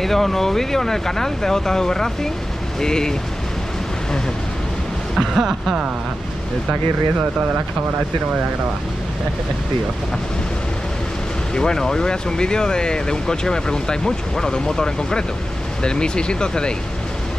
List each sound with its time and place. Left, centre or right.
0.0 s speech: centre
5.2 s speech: centre
11.5 s speech: centre